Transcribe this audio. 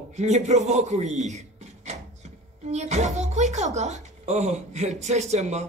Nie prowokuj ich. Nie prowokuj kogo? O, cześć Emma.